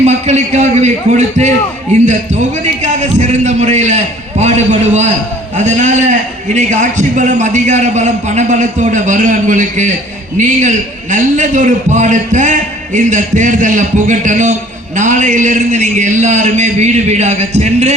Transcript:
மக்களுக்காகவே கொடுத்து இந்த தொகுதிக்காக சிறந்த முறையில பாடுபடுவார். அதனால இன்னைக்கு ஆட்சி பலம், அதிகார பலம், பணபலத்தோட வர்றவங்களுக்கு நீங்கள் நல்லதொரு பாடத்தை இந்த தேர்தலில் புகட்டணும். நாளையிலிருந்து நீங்க எல்லாருமே வீடு வீடாக சென்று.